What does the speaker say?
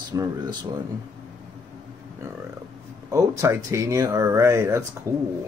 Remember this one. Alright. Oh, Titania. Alright, that's cool.